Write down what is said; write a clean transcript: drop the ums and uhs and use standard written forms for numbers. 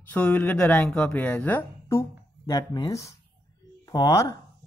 So we will get the rank of A as a 2. That means for